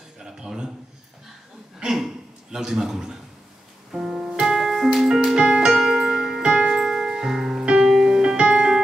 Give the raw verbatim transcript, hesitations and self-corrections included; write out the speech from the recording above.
Dedicar a Paula. La última curda.